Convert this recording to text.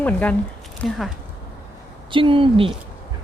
เหมือนกันเนี่ยค่ะ จึงนี่